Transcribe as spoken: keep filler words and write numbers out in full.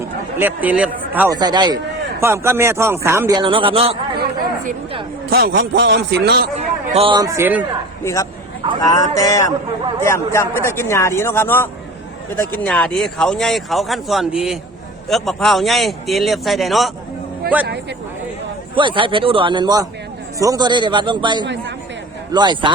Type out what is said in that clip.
เล็บตีนเล็บเท้าใส่ได้พร้อมก็แม่ท้องสามเดือนแล้วเนาะครับเนาะ ออมสินจ้ะ ท้องของพ่อออมสินเนาะพ่อออมสินนี่ครับ ตาแต้มแก้มจำเป็นตะกินหญ้าดีเนาะครับเนาะ เป็นตะกินหญ้าดี เขาใหญ่เขาขั้นซ้อนดี เอิกบักเผาใหญ่ตีนเล็บใส่ได้เนาะ กล้วย สายเพชร กล้วยสายเพชรอุดรนั่นบ่สูงตัวได้ได้วัดลงไป ร้อยสามแปดจ้ะ ร้อยสาม